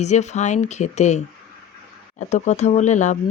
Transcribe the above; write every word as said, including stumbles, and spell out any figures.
যে ফাইন খেতে। এত কথা বলে লাভ।